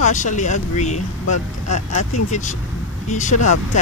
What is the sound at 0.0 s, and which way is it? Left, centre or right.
Speech, left.